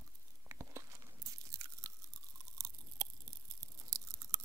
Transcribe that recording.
(no speech)